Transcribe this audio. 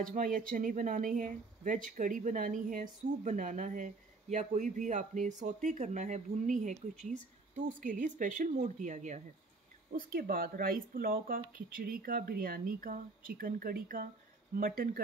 राजमा या चने बनाने हैं, वेज कड़ी बनानी है, सूप बनाना है या कोई भी आपने सौते करना है, भुननी है कोई चीज़, तो उसके लिए स्पेशल मोड दिया गया है। उसके बाद राइस पुलाव का, खिचड़ी का, बिरयानी का, चिकन कड़ी का, मटन।